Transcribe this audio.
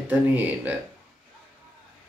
Että niin.